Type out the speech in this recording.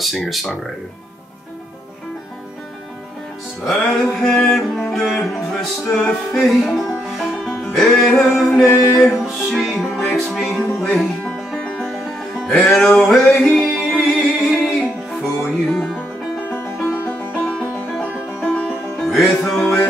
Singer-songwriter. Sleight of hand and twist of fate, bed of nails, she makes me wait, and I wait for you. With a